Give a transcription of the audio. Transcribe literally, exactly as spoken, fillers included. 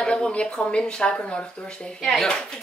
Daarom, je hebt gewoon minder suiker nodig door stevia. Ja. Ja, ik